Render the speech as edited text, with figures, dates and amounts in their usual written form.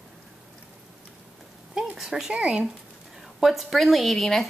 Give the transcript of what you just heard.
Thanks for sharing. What's Brynlee eating? I